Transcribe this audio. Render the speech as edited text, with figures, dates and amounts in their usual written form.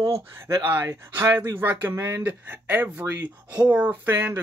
That I highly recommend every horror fan to